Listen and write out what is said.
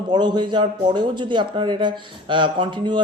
বড় হয়ে যাওয়ার পরেও যদি আপনার এটা কন্টিনিউয়াস।